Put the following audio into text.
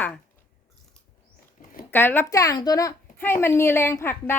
การรับจ้างตัวเนาะให้มันมีแรงผลักดัน